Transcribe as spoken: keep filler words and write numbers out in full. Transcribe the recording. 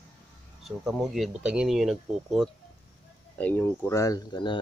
So kamo gyud butangin ninyo nagpukot ang inyong koral kana.